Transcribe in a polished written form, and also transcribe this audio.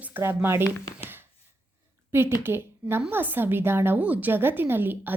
Subscribe ಮಾಡಿ. ಪೀಠಿಕೆ: ನಮ್ಮ ಸಂವಿಧಾನವು ಜಗತ್ತಿನಲ್ಲಿ.